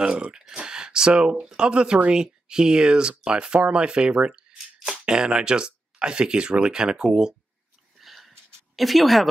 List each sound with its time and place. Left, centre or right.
0.0 s speech: right
8.0 s a sound: centre
8.7 s speech: centre